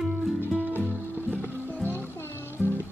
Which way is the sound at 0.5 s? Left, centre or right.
Right.